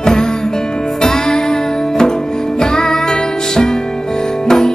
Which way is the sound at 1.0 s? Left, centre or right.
Centre.